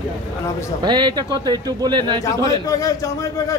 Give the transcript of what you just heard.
ভাই এটা কত একটু বলে না, একটু ধরেন। জামাই।